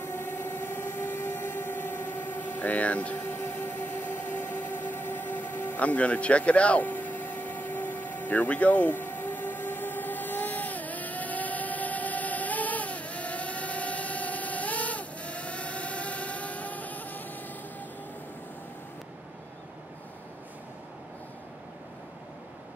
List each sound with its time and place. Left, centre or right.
0.0 s train: left